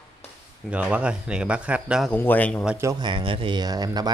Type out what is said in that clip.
Rồi bác ơi, này bác khách đó cũng quen nhưng mà bác chốt hàng thì em đã bán.